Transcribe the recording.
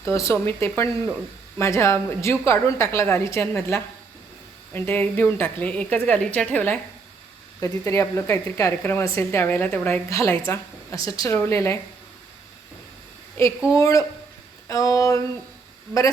तो सो मी ते पण माझ्या जीव काढून टाकला गालिच्यांमधला आणि ते देऊन टाकले. एकच गालिचा ठेवला आहे, कधीतरी आपलं काहीतरी कार्यक्रम असेल त्यावेळेला तेवढा एक घालायचा असं ठरवलेलं आहे. एकूण बऱ्याच.